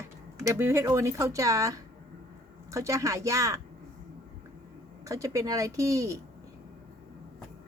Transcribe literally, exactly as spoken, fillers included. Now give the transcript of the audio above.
ดับเบิลยู เอช โอ นี่เขาจะ เขาจะหายาก เขาจะเป็นอะไรที่